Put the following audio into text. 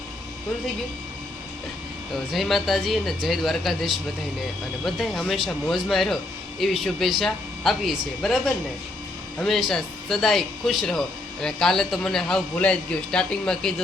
પૂરું થઈ ગયું. તો જય માતાજી અને જય દ્વારકાધીશ બધાને, અને બધાય હંમેશા મોજમાં રહો એવી શુભેચ્છા આપીએ છીએ, બરાબર ને? હંમેશા સદાય ખુશ રહો. અને કાલે તો મને હાવ ભૂલાઈ જ ગયું, સ્ટાર્ટિંગમાં કીધું.